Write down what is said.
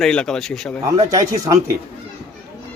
এলাকাবাসী হিসাবে? আমরা চাইছি শান্তি।